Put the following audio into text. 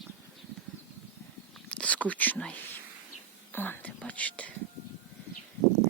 Скучно їй. Вон, де бачите.